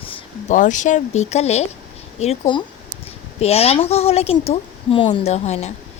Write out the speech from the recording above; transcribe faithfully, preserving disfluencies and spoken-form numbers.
বর্ষার বিকালে এরকম পেয়ারা মাখা হলে কিন্তু মন্দ হয় না।